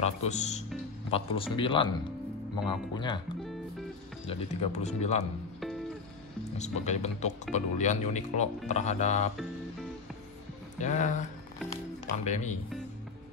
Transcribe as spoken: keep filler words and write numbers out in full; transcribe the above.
Ratus empat puluh sembilan mengakunya jadi tiga puluh sembilan sebagai bentuk kepedulian Uniqlo terhadap ya pandemi.